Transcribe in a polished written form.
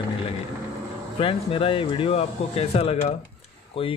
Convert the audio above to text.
करने लगे। फ्रेंड्स, मेरा ये वीडियो आपको कैसा लगा? कोई